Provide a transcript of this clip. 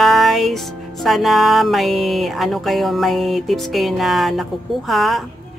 Guys, sana may ano kayo, may tips kayo na nakukuha.